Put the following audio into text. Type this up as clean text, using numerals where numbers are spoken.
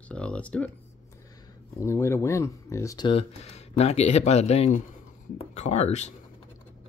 So let's do it. Only way to win is to not get hit by the dang cars.